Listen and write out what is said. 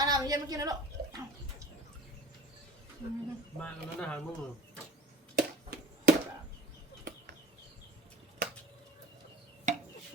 น้ำเย็นมากินนะลูก มากันแล้วนะหามึง